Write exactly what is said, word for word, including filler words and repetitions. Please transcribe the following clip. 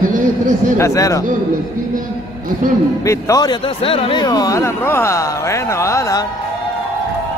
tres cero. Victoria tres cero, amigo. Alan Rojas. Bueno, Alan.